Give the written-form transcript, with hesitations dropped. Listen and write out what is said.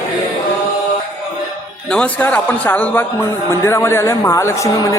नमस्कार, आपण सारसबाग मंदिरामध्ये आले. महालक्ष्मी मंदिर.